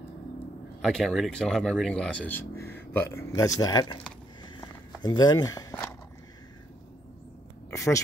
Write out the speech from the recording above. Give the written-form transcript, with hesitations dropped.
I can't read it because I don't have my reading glasses, but that's that. And then first